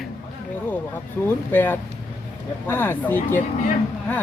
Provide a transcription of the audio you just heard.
เบอร์โทรบ่ครับ 085475